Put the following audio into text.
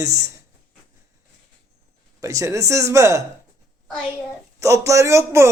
Başarısız mı? Hayır. Toplar yok mu?